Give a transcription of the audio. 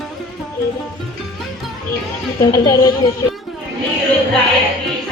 Atharva.